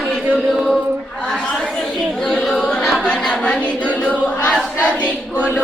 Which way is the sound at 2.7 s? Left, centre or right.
Centre.